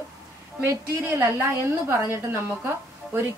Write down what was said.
Material അല്ല എന്ന് പറഞ്ഞിട്ട് നമുക്ക്.